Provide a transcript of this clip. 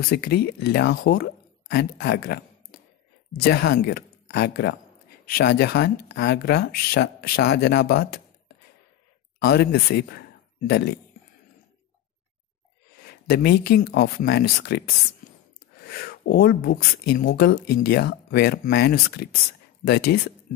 Sikri, Lahore and Agra. Jahangir, Agra. Shah Jahan, Agra, Shahjahanabad. Aurangzeb, Delhi. The making of manuscripts. All books in Mughal India were manuscripts, that is,